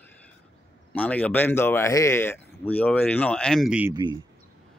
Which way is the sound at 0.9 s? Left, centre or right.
Centre.